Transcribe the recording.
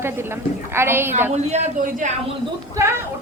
দিলাম। আর এই দেখো। আমুলিয়া দই, যে আমুল দুধটা।